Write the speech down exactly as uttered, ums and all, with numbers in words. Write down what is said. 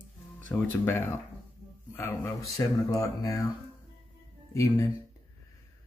So it's about, I don't know, seven o'clock now, evening.